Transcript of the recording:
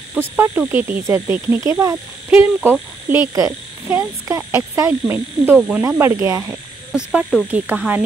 पुष्पा 2 के टीजर देखने के बाद फिल्म को लेकर फैंस का एक्साइटमेंट दोगुना बढ़ गया है। पुष्पा 2 की कहानी।